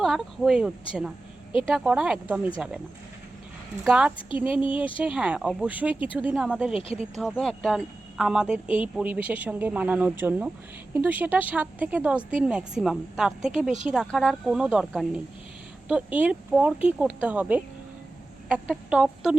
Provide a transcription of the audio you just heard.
আর হয়ে উঠছে না। এটা করা একদমই যাবে না। গাছ কিনে নিয়ে এসে হ্যাঁ, অবশ্যই কিছুদিন আমাদের রেখে দিতে হবে একটা আমাদের এই পরিবেশের সঙ্গে মানানোর জন্য, কিন্তু সেটা 7 থেকে 10 দিন ম্যাক্সিমাম, তার থেকে বেশি রাখার আর কোনো দরকার নেই। তো এরপর কি করতে হবে, একটা টব তো।